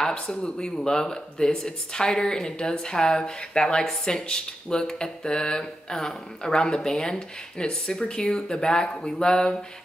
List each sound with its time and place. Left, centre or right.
0.0 s speech: left